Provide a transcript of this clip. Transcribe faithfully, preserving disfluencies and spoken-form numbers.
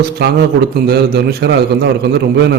ஸ்ட்ராங்காக கொடுத்திருந்தார் தனுஷ் சார். அதுக்கு வந்து அவருக்கு வந்து ரொம்பவே.